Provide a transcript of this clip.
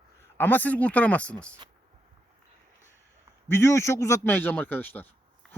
Ama siz kurtaramazsınız. Videoyu çok uzatmayacağım arkadaşlar.